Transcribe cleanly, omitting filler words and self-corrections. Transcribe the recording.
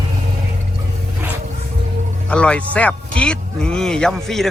อร่อยแซ่บจี๊ดนี่ยำฟรีด้วย